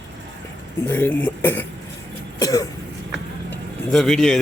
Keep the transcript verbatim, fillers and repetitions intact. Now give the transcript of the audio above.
இந்த இந்த வீடியோ.